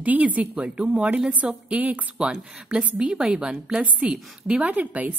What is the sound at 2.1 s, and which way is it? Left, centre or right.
A woman's voice, centre.